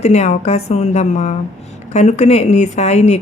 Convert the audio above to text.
తినే అవకాశం ఉందమ్మా. కనుకనే నీ సాయి నీ.